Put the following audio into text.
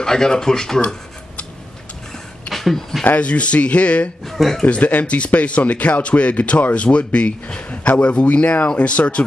I gotta push through. As you see here is the empty space on the couch where a guitarist would be. However, we now in search of